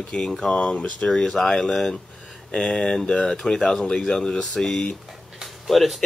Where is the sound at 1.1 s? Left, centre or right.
Centre.